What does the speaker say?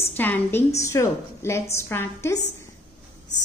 Standing stroke. Let's practice.